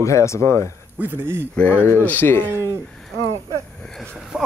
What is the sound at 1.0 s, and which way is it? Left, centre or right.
Speech, right.